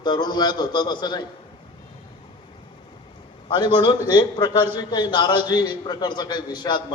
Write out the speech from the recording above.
तरुण वयात होतात असं नाही. आणि म्हणून एक प्रकारची काही नाराजी, एक प्रकारचा काही विषाद.